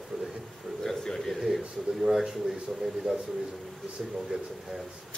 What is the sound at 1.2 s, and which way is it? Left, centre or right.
Speech, centre.